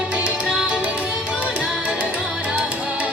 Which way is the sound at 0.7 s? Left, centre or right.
Right.